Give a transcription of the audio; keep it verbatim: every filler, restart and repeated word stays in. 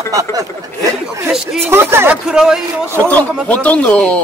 いいよ、景色いいね。鎌倉はいいよ。ほとんどほとんど。